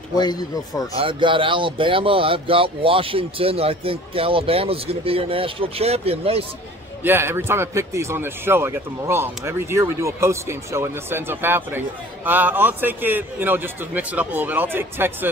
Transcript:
Wayne, you go first. I've got Alabama. I've got Washington. I think Alabama's going to be your national champion. Mason. Yeah, every time I pick these on this show, I get them wrong. Every year we do a post-game show, and this ends up happening. I'll take it, just to mix it up a little bit. I'll take Texas.